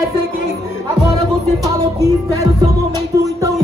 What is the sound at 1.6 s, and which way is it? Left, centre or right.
Music, centre.